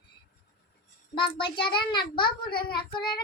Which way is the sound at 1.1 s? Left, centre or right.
Centre.